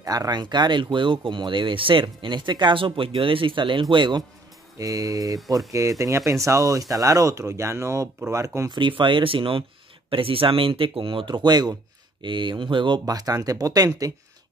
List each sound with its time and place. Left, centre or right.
0.0 s speech: right
4.7 s speech: right
8.6 s speech: right
12.2 s speech: right
13.0 s speech: right